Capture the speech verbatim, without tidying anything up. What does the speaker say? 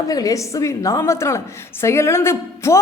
இயேசுவின் நாமத்தினால செயலிழந்து போ.